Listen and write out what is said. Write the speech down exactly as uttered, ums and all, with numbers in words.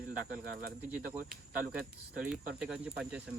दाखल करावं लागते, जिथं कोण तालुक्यात स्थळी प्रत्येकांची पंचायत समिती.